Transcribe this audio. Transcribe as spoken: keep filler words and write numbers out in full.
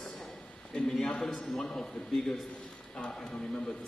In Minneapolis, in one of the biggest, uh, I don't remember the